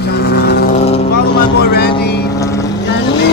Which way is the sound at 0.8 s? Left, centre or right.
Centre.